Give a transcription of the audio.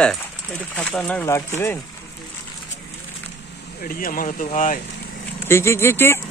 এটা খতরনাক লাগছে রে। এটা কি আমার হতো ভাই? কি কি কি কি?